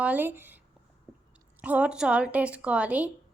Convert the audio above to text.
Hot salt వేసుకోవాలి.